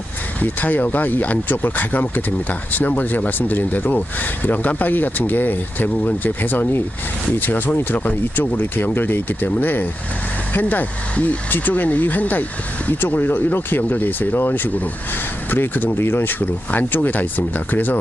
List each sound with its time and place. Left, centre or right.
0.4 s speech: left